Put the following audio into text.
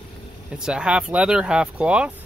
It's a half leather, half cloth.